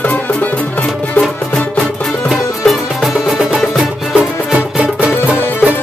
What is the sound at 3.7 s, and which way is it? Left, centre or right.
Music, centre.